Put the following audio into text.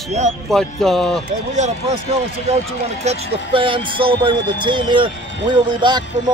Yep. But hey, we got a press conference to go to. Want to catch the fans celebrating with the team here. We will be back for more.